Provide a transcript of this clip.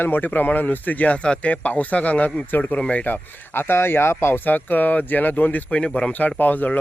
मोठ्या प्रमाणात नुस्तें जें आसा तें पावसाक हांगा चड करून मेळटा. आतां ह्या पावसाक जेन्ना 2 दीस पयलीं भरमसाठ पावस जाल्लो.